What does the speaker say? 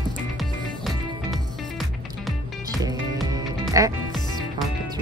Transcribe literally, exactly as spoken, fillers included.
J X, pockets.